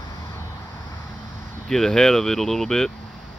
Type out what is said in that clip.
Get ahead of it a little bit.